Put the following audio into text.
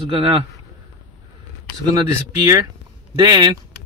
It's gonna disappear. Then